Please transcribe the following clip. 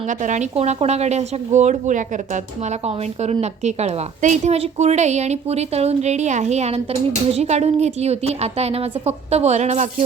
तर आणि कोणाकोणाकडे अशा गोड पुऱ्या करतात मला कॉमेंट करून नक्की कळवा. तर इथे माझी कुरडई आणि पुरी तळून रेडी आहे. यानंतर मी भजी काढून घेतली होती. आता आहे ना माझं फक्त वरण बाकी.